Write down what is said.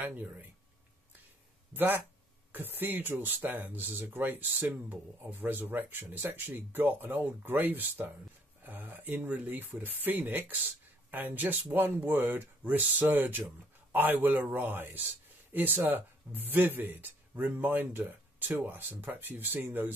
January. That cathedral stands as a great symbol of resurrection. It's actually got an old gravestone in relief with a phoenix and just one word, resurgam, I will arise. It's a vivid reminder to us, and perhaps you've seen those